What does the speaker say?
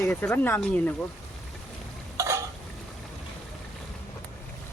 গেছে, এবার নামিয়ে নেব।